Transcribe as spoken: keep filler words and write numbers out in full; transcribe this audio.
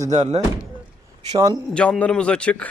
Sizlerle. Şu an camlarımız açık.